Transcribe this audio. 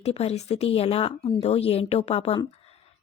పరిస్థితి ఎలా ఉందో ఏంటో పాపం.